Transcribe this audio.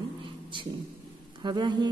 છે. હવે અહીં.